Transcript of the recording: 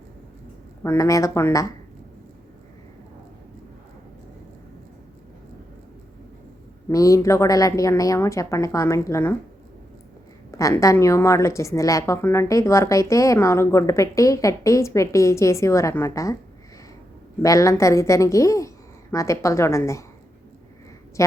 కుండ మీద కుండ. మీ ఇంట్లో కూడా ఇలాంటివి ఉన్నాయేమో చెప్పండి కామెంట్లోను. అంతా న్యూ మోడల్ వచ్చేసింది. లేకోకుండా ఉంటే ఇదివరకు అయితే మామూలుగా గుడ్డ పెట్టి కట్టి పెట్టి చేసేవారు అనమాట. బెల్లం తరుగుతానికి మా తిప్పలు చూడండి.